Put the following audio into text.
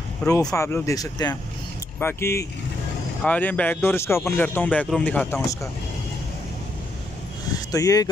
Roof आप लोग देख सकते हैं। बाकी आज मैं बैक डोर इसका ओपन करता हूँ, बैक रूम दिखाता हूँ इसका। तो ये।